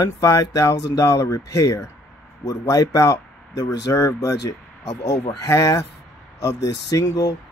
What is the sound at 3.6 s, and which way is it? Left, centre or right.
Speech, left.